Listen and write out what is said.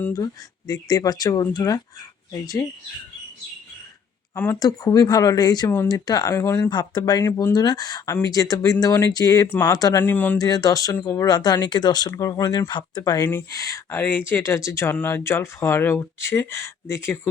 সুন্দর দেখতেই পাচ্ছ বন্ধুরা। এই যে আমার তো খুবই ভালো লেগেছে মন্দিরটা। আমি কোনোদিন ভাবতে পারিনি বন্ধুরা, আমি যেতে বৃন্দাবনে যেয়ে মাতা রানীর মন্দিরে দর্শন করবো, রাধারানীকে দর্শন করবো, কোনোদিন ভাবতে পারিনি। আর এই যে এটা হচ্ছে ঝর্ণার জল ফোয়ারা উঠছে, দেখে খুব।